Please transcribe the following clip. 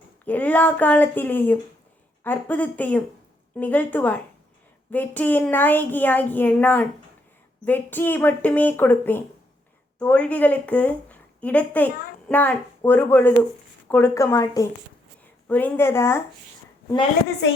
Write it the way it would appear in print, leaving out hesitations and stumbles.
எல்லா காலத்திலேயும் அற்புதத்தையும் நிகழ்த்துவாள். வெற்றியின் நாயகியாகிய நான் வெற்றியை மட்டுமே கொடுப்பேன். தோல்விகளுக்கு இடத்தை நான் ஒருபொழுதும் கொடுக்க மாட்டேன். புரிந்ததா? நல்லது.